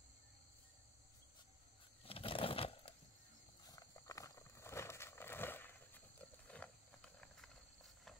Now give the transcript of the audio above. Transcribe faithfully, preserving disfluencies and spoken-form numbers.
(no speech)